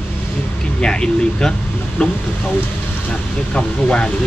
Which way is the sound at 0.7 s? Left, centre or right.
Centre.